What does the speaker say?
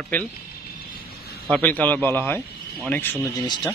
Purple colour বলা হয়, অনেক সুন্দর জিনিসটা।